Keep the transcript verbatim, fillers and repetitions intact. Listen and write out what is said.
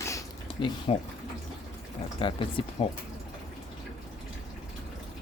เลขหก แปดแปดเป็นสิบหก